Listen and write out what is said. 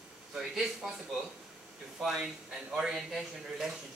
So it is possible to find an orientation relationship.